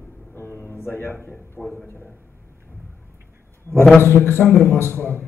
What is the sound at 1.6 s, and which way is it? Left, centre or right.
Speech, centre.